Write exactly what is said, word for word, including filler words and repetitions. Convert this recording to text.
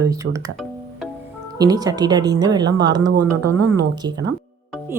ഒഴിച്ചു കൊടുക്കാം. ഇനി ചട്ടിയുടെ അടിയിൽ നിന്ന് വെള്ളം വാർന്നു പോകുന്നുണ്ടോ എന്ന് നോക്കിയേക്കണം.